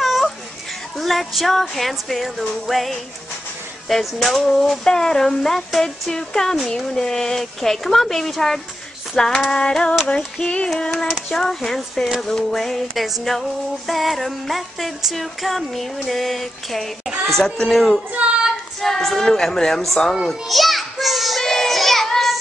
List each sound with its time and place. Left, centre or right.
0.0 s children playing: centre
0.9 s music: centre
4.8 s speech: centre
10.0 s female singing: left
11.2 s music: centre
17.4 s speech: centre
20.2 s children playing: centre
21.4 s child singing: centre